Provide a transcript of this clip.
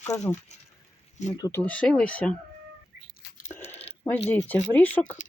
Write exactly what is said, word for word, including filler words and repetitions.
Кажу, ми тут лишилися. Ось дивіться, горішок.